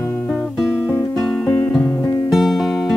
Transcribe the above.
(no speech)